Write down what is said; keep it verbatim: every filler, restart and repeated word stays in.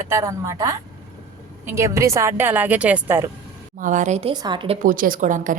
పెడతారనమాట. ఇంక every Saturday అలాగే చేస్తారు. మా వారైతే సాటర్డే పూజ చేసుకోవడానికని.